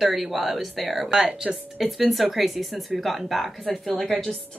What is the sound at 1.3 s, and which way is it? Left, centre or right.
Speech, right.